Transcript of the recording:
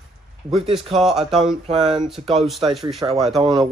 With this car, I don't plan to go stage 3 straight away. I don't want to